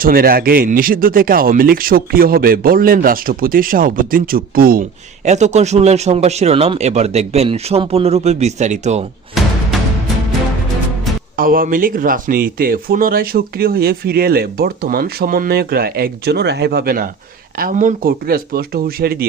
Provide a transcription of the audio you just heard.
নির্বাচনের আগে নিষিদ্ধ থেকে আওয়ামী লীগ সক্রিয় হবে বললেন রাষ্ট্রপতি শাহাবুদ্দিন চুপ্পু। এতক্ষণ শুনলেন সংবাদ শিরোনাম, এবার দেখবেন সম্পূর্ণরূপে বিস্তারিত। আওয়ামী লীগ রাজনীতিতে পুনরায় সক্রিয় হয়ে ফিরে এলে বর্তমান সমন্বয়করা একজনও রেহাই পাবে না, এমন কঠোর স্পষ্ট হুঁশিয়ারি।